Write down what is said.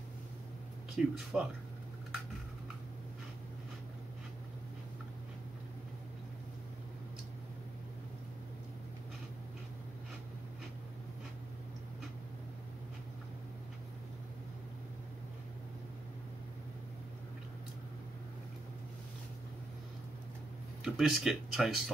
Cute as fuck. The biscuit tastes